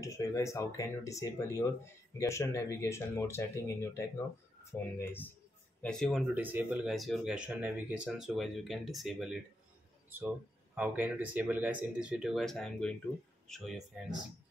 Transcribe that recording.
To show you guys how can you disable your gesture navigation mode setting in your Tecno phone guys. Guys, you want to disable guys your gesture navigation, so guys you can disable it. So how can you disable guys? In this video guys, I am going to show you friends.